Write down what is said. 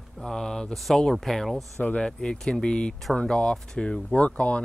The solar panels so that it can be turned off to work on.